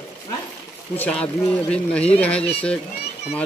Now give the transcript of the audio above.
कुछ आदमी अभी नहीं रहे, जैसे हमारे।